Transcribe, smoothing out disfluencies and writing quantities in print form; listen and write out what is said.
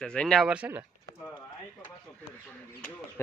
જનાવર છે ને.